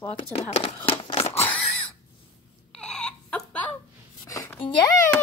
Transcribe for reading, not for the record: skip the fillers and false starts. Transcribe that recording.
Walk into the house. Yay!